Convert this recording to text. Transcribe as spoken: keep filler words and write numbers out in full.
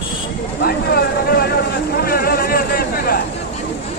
வண்டி.